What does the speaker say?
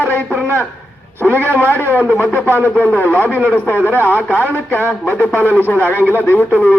ರೈತರನ್ನ ಸುಲಿಗೆ ಮಾಡಿ ಒಂದು ಮದ್ಯಪಾನದ ಒಂದು ಲಾಬಿ ನಡೆಸ್ತಾ ಇದ್ದಾರೆ. ಆ ಕಾರಣಕ್ಕೆ ಮದ್ಯಪಾನ ನಿಷೇಧ ಆಗಂಗಿಲ್ಲ. ದಯವಿಟ್ಟು ನೀವು.